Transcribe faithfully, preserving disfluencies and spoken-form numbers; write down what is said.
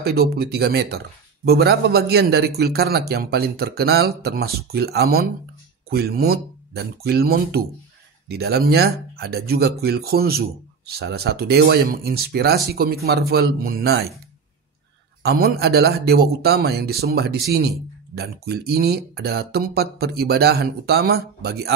dua puluh tiga meter. Beberapa bagian dari kuil Karnak yang paling terkenal termasuk kuil Amon, kuil Mut, dan kuil Montu. Di dalamnya ada juga kuil Khonsu, salah satu dewa yang menginspirasi komik Marvel Moon Knight. Amon adalah dewa utama yang disembah di sini, dan kuil ini adalah tempat peribadahan utama bagi